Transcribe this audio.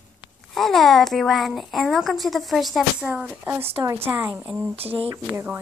Hello everyone, and welcome to the first episode of Storytime, and today we are going